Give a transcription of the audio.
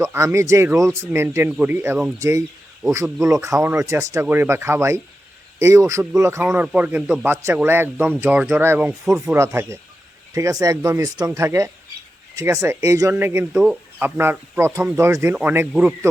তো আমি যেই রুলস মেনটেন করি এবং যেই ওষুধগুলো খাওয়ানোর চেষ্টা করি বা খাওয়াই, এই ওষুধগুলো খাওয়ানোর পর কিন্তু বাচ্চাগুলো একদম জর্জরা এবং ফুরফুরা থাকে, ঠিক আছে, একদম স্ট্রং থাকে, ঠিক আছে। এই জন্যে কিন্তু আপনার প্রথম 10 দিন অনেক গুরুত্ব।